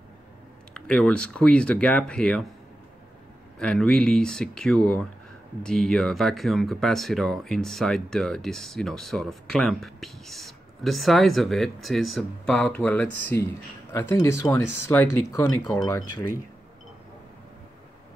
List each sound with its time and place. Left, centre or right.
0.7 s speech: centre
3.5 s speech: centre